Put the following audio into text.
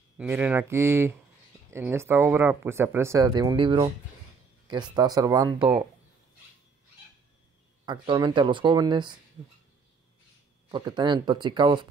Miren aquí en esta obra pues se aprecia de un libro que está salvando actualmente a los jóvenes porque están intoxicados.